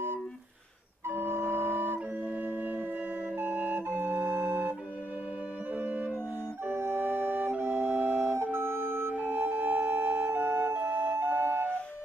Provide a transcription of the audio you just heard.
(no speech)